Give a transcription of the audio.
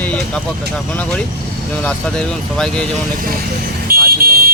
এই কামনা করি যেমন রাস্তাতে এরকম সবাইকে যেমন একটু সাহায্য যেমন।